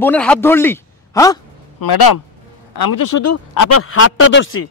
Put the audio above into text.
বোনের হাত ধরলি? হ্যাঁ ম্যাডাম, আমি তো শুধু আপনার হাতটা ধরছি।